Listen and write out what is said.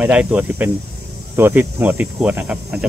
ไม่ได้ตัวที่เป็น ตัวที่หัวติดขวดนะครับมันจะ